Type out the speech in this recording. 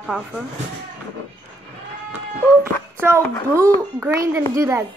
Puffa. So blue, green didn't do that.